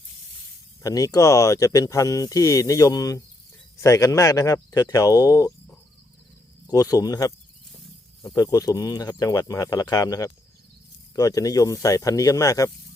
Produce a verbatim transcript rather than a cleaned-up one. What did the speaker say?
พันธุ์นี้ก็จะเป็นพันธุ์ที่นิยม ใส่กันมากนะครับ แถวแถว โกสุมนะครับ อำเภอโกสุมนะครับ จังหวัดมหาสารคามนะครับ ก็จะนิยมใส่พันธุ์นี้กันมากครับ